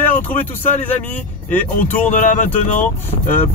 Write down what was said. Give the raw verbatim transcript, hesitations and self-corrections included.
Retrouvez tout ça les amis. Et on tourne là maintenant. Euh,